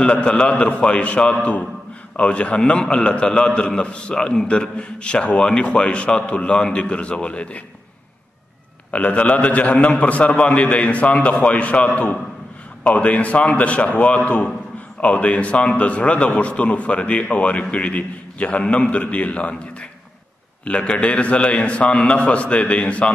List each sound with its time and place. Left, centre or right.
0.0 s a man's voice: left
8.9 s a man's voice: left